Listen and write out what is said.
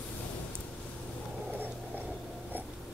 (no speech)